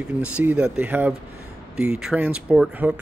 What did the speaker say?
You can see that they have the transport hook.